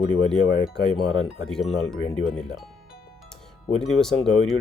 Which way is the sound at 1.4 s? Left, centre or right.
Centre.